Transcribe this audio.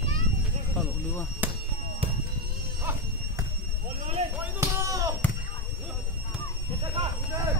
Hello, lua.